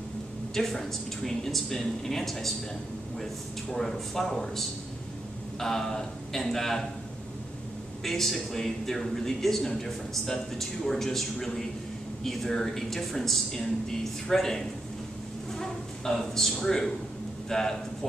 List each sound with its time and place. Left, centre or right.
0.6 s a man's voice: centre
3.7 s a man's voice: centre
8.0 s a man's voice: centre